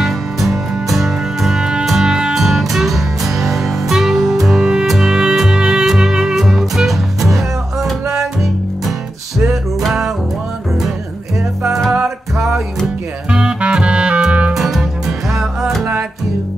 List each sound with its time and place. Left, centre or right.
0.0 s music: centre
9.4 s music: centre
12.4 s music: centre; by 14.5 s right
14.5 s music: centre